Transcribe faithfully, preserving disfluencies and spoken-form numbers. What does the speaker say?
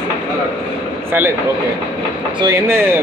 Salad, okay. So என்ன?